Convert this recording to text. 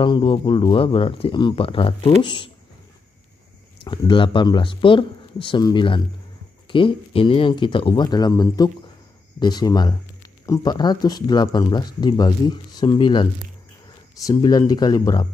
22 berarti 418 per 9. Oke, ini yang kita ubah dalam bentuk desimal. 418 dibagi 9. 9 dikali berapa?